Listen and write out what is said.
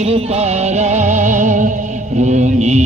পাড়া রঙিন।